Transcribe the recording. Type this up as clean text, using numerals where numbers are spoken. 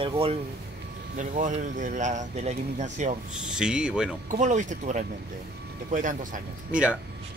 Del gol de la eliminación. Sí, bueno. ¿Cómo lo viste tú realmente, después de tantos años? Mira,